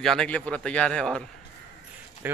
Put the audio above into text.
जाने के लिए पूरा तैयार है। और देखो।